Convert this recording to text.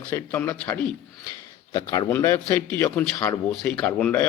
Oxide তো আমরা ছাড়ি। তা কার্বন ডাইঅক্সাইডটি যখন ছাড়বো, সেই কার্বন ডাই